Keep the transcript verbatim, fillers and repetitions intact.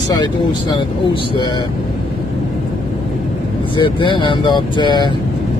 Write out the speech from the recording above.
Zuidoosten en het oosten zitten en dat. Uh,